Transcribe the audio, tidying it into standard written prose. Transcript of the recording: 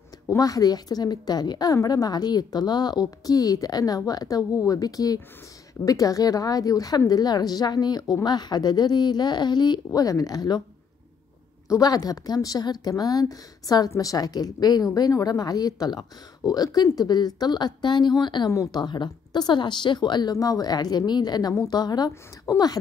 وما حدا يحترم التاني. قام رمى علي الطلاق وبكيت أنا وقتها وهو بكي بكى غير عادي، والحمد لله رجعني وما حدا دري لا أهلي ولا من أهله. وبعدها بكم شهر كمان صارت مشاكل بيني وبينه ورمى علي الطلاق، وكنت بالطلقة الثانية هون أنا مو طاهرة. اتصل على الشيخ وقال له ما وقع اليمين لأنها مو طاهرة وما حدا.